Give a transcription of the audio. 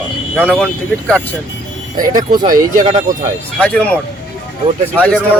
জনগণ টিকিট কাটছেন। এটা কোথায়, এই জায়গাটা কোথায়? সাইজের মোড়। ওটা সাইজের মোড়।